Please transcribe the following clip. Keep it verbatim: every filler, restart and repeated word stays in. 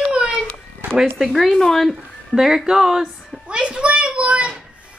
Where's the green one? There it goes. Where's the green one?